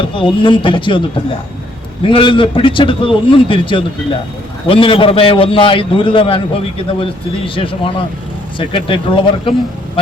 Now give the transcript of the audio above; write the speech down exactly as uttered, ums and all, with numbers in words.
ഒന്നും തിരിച്ചു തന്നിട്ടില്ല. നിങ്ങളിൽ നിന്ന് പിടിച്ചെടുത്തത് ഒന്നും തിരിച്ചു തന്നിട്ടില്ല. ഒന്നിനു പുറമെ ഒന്നായി ദുരിതം അനുഭവിക്കുന്ന ഒരു സ്ഥിതിവിശേഷമാണ് സെക്രട്ടേറിയറ്റുള്ളവർക്കും.